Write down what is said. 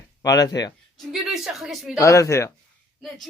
말하세요. 중계를 시작하겠습니다. 말하세요. 네.